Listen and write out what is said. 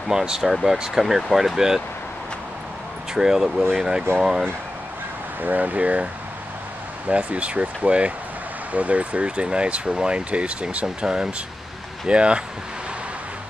Mont Starbucks, come here quite a bit. The trail that Willie and I go on around here. Matthews Thriftway. Go there Thursday nights for wine tasting sometimes. Yeah.